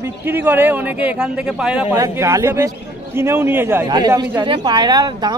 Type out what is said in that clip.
বিক্রি করে, অনেকে এখান থেকে পায়রা পাইকারি হিসেবে কিনেও নিয়ে যায়, এটা আমি জানি। পায়রার দাম।